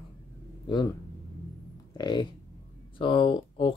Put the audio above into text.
Yun. Okay. So, okay.